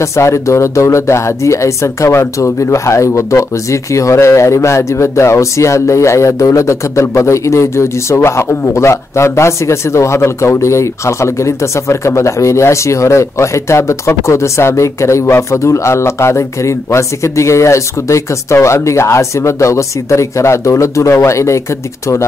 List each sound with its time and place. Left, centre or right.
0.0 s speech: left